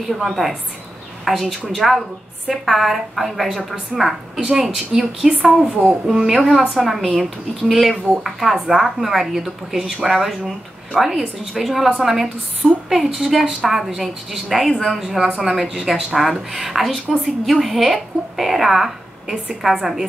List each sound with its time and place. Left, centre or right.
0.2 s a woman's voice: centre
4.4 s speech: right
4.6 s a woman's voice: centre
5.8 s speech: right
6.1 s a woman's voice: centre
15.0 s a woman's voice: centre